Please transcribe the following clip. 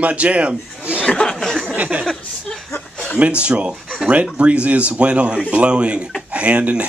My jam. Minstrel. Red breezes went on blowing hand in